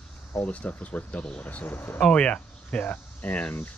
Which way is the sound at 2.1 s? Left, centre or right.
Left.